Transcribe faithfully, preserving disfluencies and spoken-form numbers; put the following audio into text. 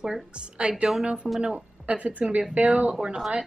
Works. I don't know if I'm gonna if it's gonna be a fail or not.